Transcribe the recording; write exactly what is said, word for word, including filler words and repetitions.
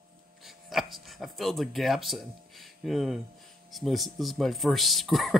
I filled the gaps in. Yeah, this is my, this is my first square.